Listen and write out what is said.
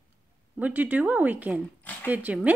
What'd you do all weekend? Did you miss?